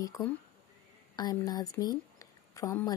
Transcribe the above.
Alaikum. I am Nazmeen from.